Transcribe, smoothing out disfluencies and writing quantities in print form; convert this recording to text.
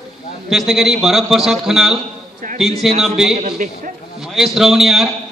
त्यस्तै गरी भरत प्रसाद खनाल 390, महेश रौनियार।